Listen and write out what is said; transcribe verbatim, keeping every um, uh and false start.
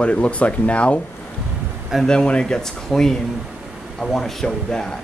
What it looks like now, and then when it gets clean, I want to show that.